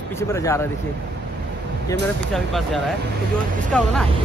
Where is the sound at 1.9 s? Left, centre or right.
Centre.